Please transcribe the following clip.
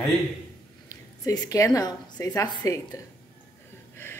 Aí? Vocês querem não, vocês aceitam.